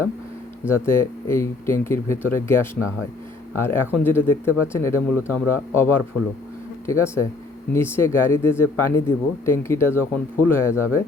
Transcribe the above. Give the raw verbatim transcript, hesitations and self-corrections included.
যাতে এই ট্যাঙ্কির ভিতরে গ্যাস না হয়। আর এখন যেটা দেখতে পাচ্ছেন এটা মূলত আমরা ওভারফ্লো, ঠিক আছে। নিচে গাড়িতে যে পানি দিব, ট্যাঙ্কিটা যখন ফুল হয়ে যাবে।